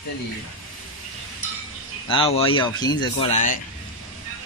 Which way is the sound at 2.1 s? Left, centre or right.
Centre.